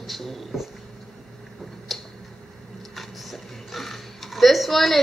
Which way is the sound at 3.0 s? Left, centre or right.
Centre.